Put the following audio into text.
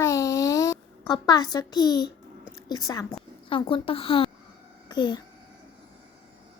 ขอปาดสักที อีกสามคนสองคนต่างหากโอเค